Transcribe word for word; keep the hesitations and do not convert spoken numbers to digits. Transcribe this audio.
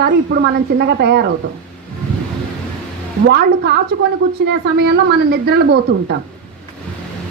ఇప్పుడు మనం చిన్నగా తయారవుతాం. వాళ్ళు కాచుకొని కూర్చునే సమయంలో మనం నిద్రలు పోతూ ఉంటాం.